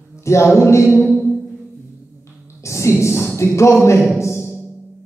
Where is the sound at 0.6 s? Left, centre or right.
Left.